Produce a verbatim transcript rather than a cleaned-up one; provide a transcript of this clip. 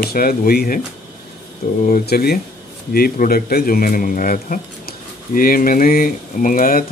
शायद वही है। तो चलिए, यही प्रोडक्ट है जो मैंने मंगाया था। ये मैंने मंगाया था।